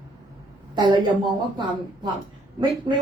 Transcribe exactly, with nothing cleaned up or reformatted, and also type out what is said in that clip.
แต่เราอย่ามองว่าความความไม่ไม่